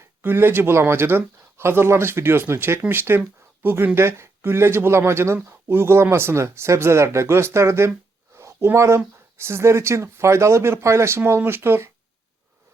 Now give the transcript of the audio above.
Gülleci bulamacının hazırlanış videosunu çekmiştim. Bugün de gülleci bulamacının uygulamasını sebzelerde gösterdim. Umarım sizler için faydalı bir paylaşım olmuştur.